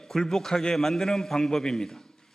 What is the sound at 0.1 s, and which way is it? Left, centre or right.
A man's voice, centre.